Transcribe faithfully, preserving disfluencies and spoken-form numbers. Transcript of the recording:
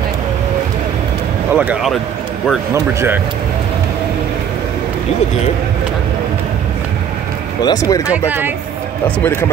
I like an out of work lumberjack. You look good. Well, that's a way to come back on the, that's a way to come back.